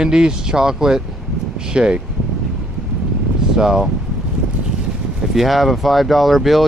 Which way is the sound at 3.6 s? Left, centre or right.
Centre.